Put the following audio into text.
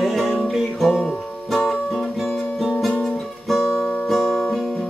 And behold.